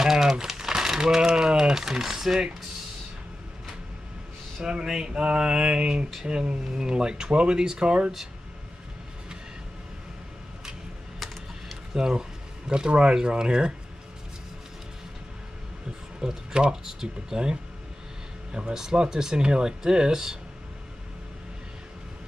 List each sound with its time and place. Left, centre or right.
0.0 s speech: centre
4.6 s speech: centre
11.9 s speech: centre
16.2 s speech: centre